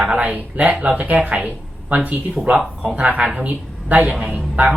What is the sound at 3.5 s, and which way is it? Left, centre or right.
A woman's voice, right.